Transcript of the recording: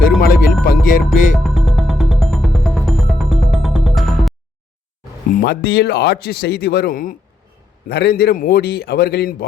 பெருமளவில் பங்கேற்பு. மத்தியில் ஆட்சி செய்து வரும் நரேந்திர மோடி அவர்களின்.